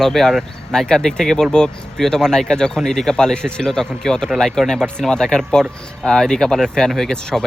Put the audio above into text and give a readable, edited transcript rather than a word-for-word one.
হবে। আর নায়িকার দিক থেকে বলবো, প্রিয়তমা নায়িকা যখন ইধিকা পাল এসেছিল তখন কেউ অতটা লাইক করে না, বাট সিনেমা দেখার পর ইধিকা পালের ফ্যান হয়ে গেছে সবাই।